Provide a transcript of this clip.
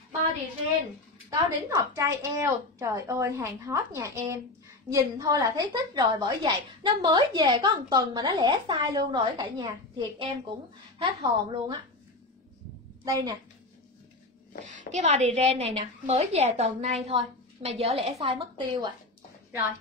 Body ren có đính ngọc trai eo. Trời ơi, hàng hot nhà em. Nhìn thôi là thấy thích rồi, bởi vậy nó mới về có một tuần mà nó lẻ size luôn rồi cả nhà. Thiệt em cũng hết hồn luôn á. Đây nè, cái body ren này nè, mới về tuần nay thôi mà dở lẻ size mất tiêu rồi. Rồi.